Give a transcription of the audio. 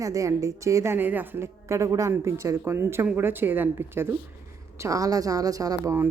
అదే అండి, చేదు అనేది అసలు ఎక్కడ కూడా అనిపించదు, కొంచెం కూడా చేదు అనిపించదు. చాలా చాలా చాలా బాగుంటుంది.